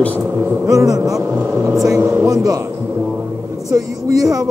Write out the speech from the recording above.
No. I'm saying one God. So we have.